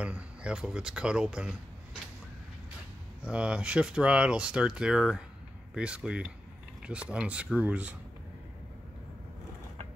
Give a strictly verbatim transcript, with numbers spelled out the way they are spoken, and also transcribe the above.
Half of it's cut open. Uh, shift rod, I'll start there. Basically just unscrews.